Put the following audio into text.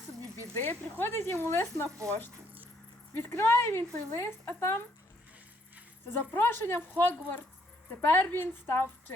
Собі біди, приходить йому лист на пошту. Відкриває він той лист, а там запрошення в Хогвартс. Тепер він став вчителем.